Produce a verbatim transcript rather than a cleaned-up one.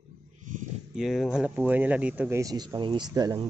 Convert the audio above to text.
Yung hanap buhay nila dito guys is pangingisda lang.